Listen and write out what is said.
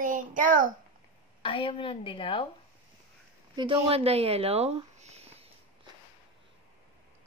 Window. Ayaw mo ng dilaw? You don't want the yellow?